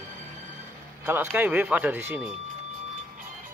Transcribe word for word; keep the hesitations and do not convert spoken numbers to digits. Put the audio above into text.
Kalau Skywave ada di sini.